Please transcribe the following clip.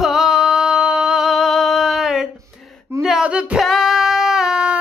Now the past.